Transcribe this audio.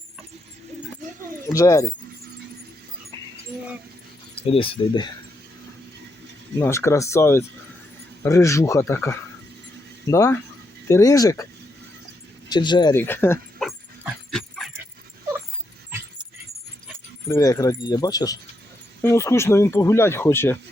Джері. Іди сюди, йди. Наш красавець. Рижуха така. Да? Ти рижик? Чи Джерік? Диви, як радіє, бачиш? Йому скучно, він погулять хоче.